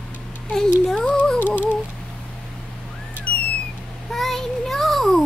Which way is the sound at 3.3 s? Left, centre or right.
Left.